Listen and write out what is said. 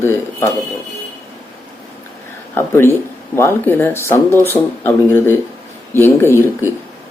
பார்க்க போகிறோம். அப்படி வாழ்க்கையில் சந்தோஷம் அப்படிங்கிறது எங்கே இருக்குது?